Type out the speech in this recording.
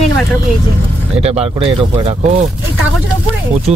এটা বার করে এর উপরে রাখো। এই কাগজের উপরে প্রচুর।